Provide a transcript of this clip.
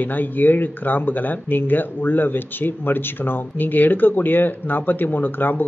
7 கிராம்புகளை நீங்கள் உள்ளே வச்சு மடிச்சுக்கணும். நீங்கள் எடுக்கக்கூடிய 43 கிராம்பு.